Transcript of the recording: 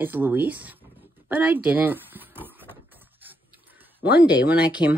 is Luis, but I didn't. One day when I came